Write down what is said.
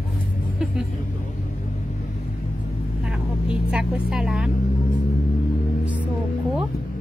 Na, o pizza ku salam. Suko.